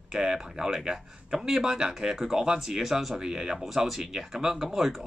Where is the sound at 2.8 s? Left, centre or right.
Centre.